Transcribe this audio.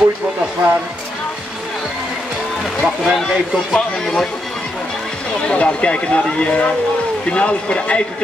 Wordt als het ware. Wachten wij nog even tot het minder wordt. We gaan kijken naar die finales voor de eigen.